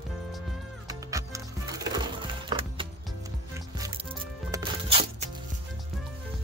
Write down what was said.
(no speech)